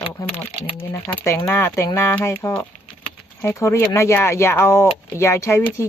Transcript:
ออกให้หมดอย่างนี้นะคะ แต่งหน้าให้เขาเรียบนะอย่าใช้วิธี